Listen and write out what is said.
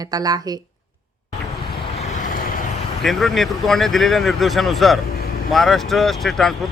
आला आहे. केंद्रीय नेतृत्वाने दिलेल्या निर्देशानुसार महाराष्ट्र स्टेट ट्रान्सपोर्ट.